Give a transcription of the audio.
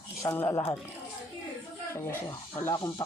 Isang lahat. So guys, oh, wala akong.